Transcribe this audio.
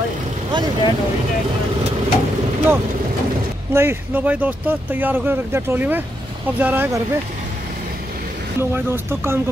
हाँ जी लो नहीं लो भाई दोस्तों, तैयार होकर रख दिया ट्रॉली में, अब जा रहा है घर पे। लो भाई दोस्तों काम।